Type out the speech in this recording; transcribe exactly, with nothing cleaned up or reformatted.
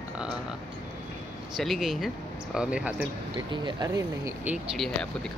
आ, चली गई हैं और मेरे हाथ में बेटी है। अरे नहीं, एक चिड़िया है, आपको दिखा।